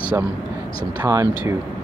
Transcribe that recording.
Some time to